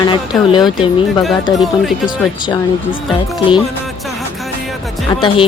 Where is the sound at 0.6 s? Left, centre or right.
Centre.